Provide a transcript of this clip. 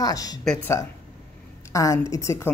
Cash better. And it's a